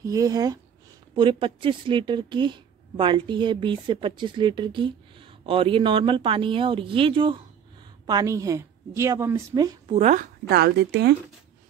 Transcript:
ये है पूरे 25 लीटर की बाल्टी है, 20 से 25 लीटर की, और ये नॉर्मल पानी है। और ये जो पानी है ये अब हम इसमें पूरा डाल देते हैं।